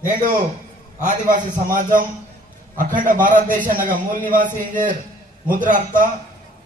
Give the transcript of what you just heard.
नेंडु आदिवासी समाजम अखंड भारत देशनगा मूल निवासी इंजेर मुद्रा अर्ता।